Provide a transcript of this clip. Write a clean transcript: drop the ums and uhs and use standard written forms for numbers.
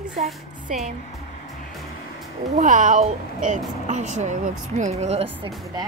Exact same. Wow, it actually looks really realistic. The